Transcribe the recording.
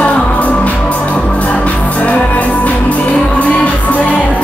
Like the first and give me this.